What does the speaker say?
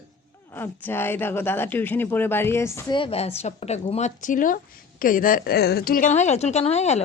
আচ্ছা, এই দেখো দাদা টিউশনি পড়ে বাড়ি এসছে, ব্যাস সবকটা ঘুমাচ্ছিল। কি হয়েছে দাদা? চুল কেন হয়ে গেল? চুল কেন হয়ে গেল?